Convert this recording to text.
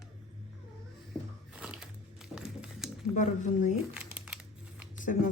Барвник. Це в нас